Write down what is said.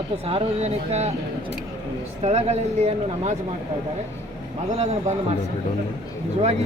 ಮತ್ತು ಸಾರ್ವಜನಿಕ ಸ್ಥಳಗಳಲ್ಲಿ ಏನು ನಮಾಜ್ ಮಾಡ್ತಾ ಇದ್ದಾರೆ, ಮೊದಲು ಅದನ್ನು ಬಂದ್ ಮಾಡಿಸಿ. ನಿಜವಾಗಿ.